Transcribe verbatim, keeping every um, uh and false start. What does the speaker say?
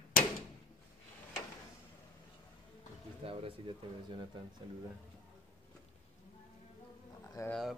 Aquí está, ahora sí ya te ves, Jonathan, saluda. Ah,